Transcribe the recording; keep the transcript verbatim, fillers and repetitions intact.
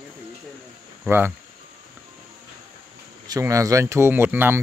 Vâng. Chung là doanh thu một năm.